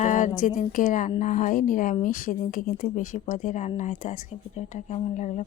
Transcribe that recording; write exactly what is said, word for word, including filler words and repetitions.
আর যেদিনকে রান্না হয় নিরামিষ সেদিনকে কিন্তু বেশি পদে রান্না হয়। তো আজকে ভিডিওটা কেমন লাগলো?